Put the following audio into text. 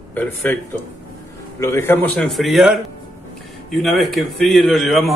Perfecto. Lo dejamos enfriar y una vez que enfríe lo llevamos